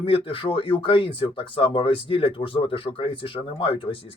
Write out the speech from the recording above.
Розумієте, що і українців так само розділять, ви ж знаєте, що українці ще не мають російських.